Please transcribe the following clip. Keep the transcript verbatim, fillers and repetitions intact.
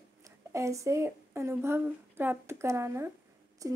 ऐसे अनुभव प्राप्त कराना।